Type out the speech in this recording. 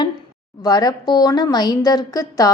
வரப்போன மைந்தர்க்குத்.